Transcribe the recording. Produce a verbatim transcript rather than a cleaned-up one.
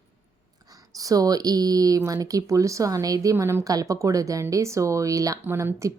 So ఈ మనకి పులుసు అనేది మనం కలపకూడదండి. సో ఇలా మనం తిప్పి.